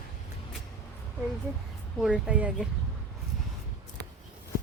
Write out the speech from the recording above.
এই যে উল্টাই আগে।